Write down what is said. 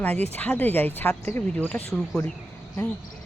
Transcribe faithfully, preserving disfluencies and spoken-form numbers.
আজকে ছাদে যাই, ছাদ থেকে ভিডিওটা শুরু করি। হ্যাঁ।